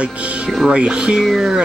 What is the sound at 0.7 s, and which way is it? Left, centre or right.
Speech, right.